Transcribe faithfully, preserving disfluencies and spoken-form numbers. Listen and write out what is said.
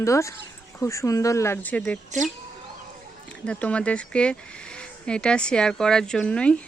সুন্দর, খুব সুন্দর লাগছে দেখতে। তা তোমাদেরকে এটা শেয়ার করার জন্যই।